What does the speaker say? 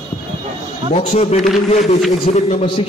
Boxer Bredivin India exhibit number 6.